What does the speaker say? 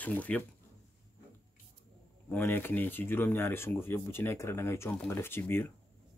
Sunguf yëpp moo nekk nii ci juróom-ñaari sunguf yëpp, bu ci nekk rek da ngay comp nga def ci biir.